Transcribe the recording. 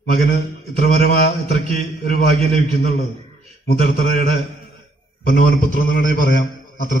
മകന് ഇത്രയ്ക്ക് ഒരു ഭാഗ്യം ലഭിക്കുന്നുള്ളത്. മുത്തടത്തറയുടെ പൊന്നോമനപുത്രം എന്ന് വേണമെങ്കിൽ പറയാം. അത്ര.